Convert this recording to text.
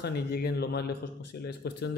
Y lleguen lo más lejos posible. Es cuestión.